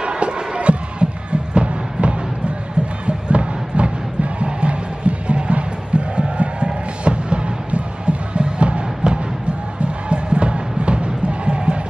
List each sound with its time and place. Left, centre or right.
0.0 s music: right
3.1 s crowd: right
9.8 s music: right